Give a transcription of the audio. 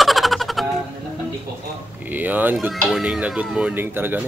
Saka ano lang, pandikoko. Yan, good morning na good morning talaga.